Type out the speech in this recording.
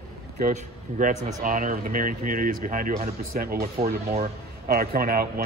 Coach, congrats on this honor. The Marion community is behind you 100%. We'll look forward to more coming out.